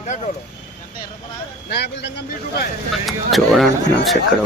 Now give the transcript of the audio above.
చూడండి ఫ్రెండ్స్, ఇక్కడ.